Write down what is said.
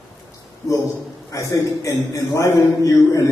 Will, I think, enliven you and